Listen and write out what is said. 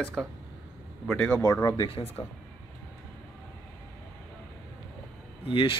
इसका दुपट्टे का बॉर्डर आप देख लें इसका। ये।